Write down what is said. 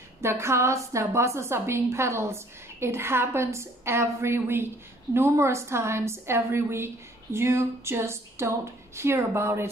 Their cars, their buses are being pedaled. It happens every week, numerous times every week. You just don't hear about it.